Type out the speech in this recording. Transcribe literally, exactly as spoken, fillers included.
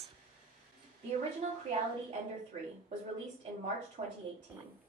The original Creality Ender three was released in March twenty eighteen.